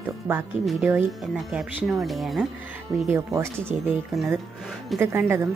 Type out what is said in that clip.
ബാക്കി വീഡിയോയിൽ എന്ന ക്യാപ്ഷനോടെയാണ് വീഡിയോ പോസ്റ്റ് ചെയ്തിരിക്കുന്നത്. ഇത് കണ്ടതും